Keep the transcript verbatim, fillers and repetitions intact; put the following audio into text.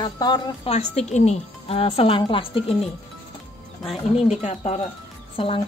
Indikator plastik ini, uh, selang plastik ini. Nah, ini indikator selang.